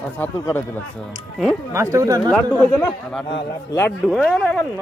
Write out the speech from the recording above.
সাতুর কাটাইতে লাগছে। লাড্ডু খাইছে না? লাড্ডু। হ্যাঁ, আমার।